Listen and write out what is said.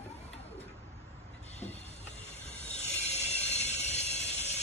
(no speech)